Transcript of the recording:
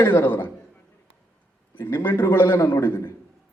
ಹೇಳಿದ್ದಾರೆ ಅದನ್ನು. ಈಗ ನಿಮ್ಮ ಇಂಟರ್ವ್ಯೂಗಳಲ್ಲೇ ನಾನು ನೋಡಿದ್ದೀನಿ.